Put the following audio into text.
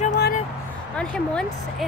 On him once.